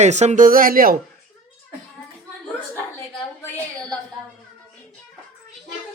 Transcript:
समजा झाली आहो. झालंय का? उभं यायला लावलं.